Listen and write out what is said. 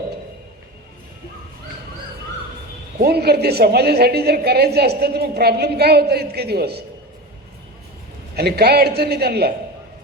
कोण करते? समाजासाठी जर करायचं असतं तर मग प्रॉब्लेम काय होता इतके दिवस आणि काय अडचणी त्यांना?